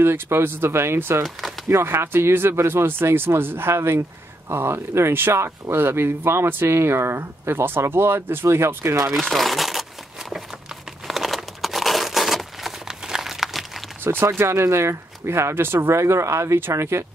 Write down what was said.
Really exposes the vein, so you don't have to use it, but it's one of those things someone's having, they're in shock, whether that be vomiting or they've lost a lot of blood. This really helps get an IV started. So tucked down in there, we have just a regular IV tourniquet.